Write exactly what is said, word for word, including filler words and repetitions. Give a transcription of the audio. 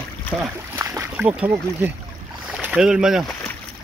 아, 터벅터벅 이렇게 애들 마냥.